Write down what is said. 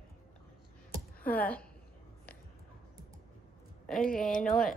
Okay, you know what?